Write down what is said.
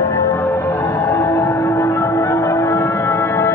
(no speech)